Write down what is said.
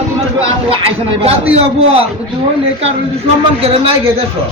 জাতীয় বল, বুঝুন, এই কারণে সম্মান করে নাই গে দেশ।